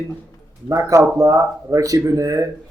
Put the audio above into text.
Knockout'la rakibini.